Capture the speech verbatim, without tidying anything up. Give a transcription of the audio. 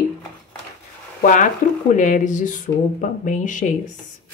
Quatro colheres de sopa bem cheias.